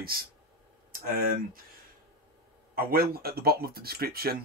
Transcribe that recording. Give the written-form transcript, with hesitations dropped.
I will, at the bottom of the description,